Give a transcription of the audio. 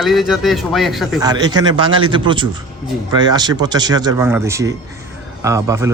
যাতে সবাই একসাথে। আর এখানে বাঙালিতে প্রচুর, প্রায় 80-85 হাজার বাংলাদেশি বাফেলো।